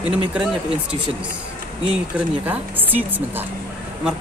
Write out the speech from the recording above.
Ngin ym ïakren ïa ka institutions. Ngi kren ïa ka seats mynta. Namar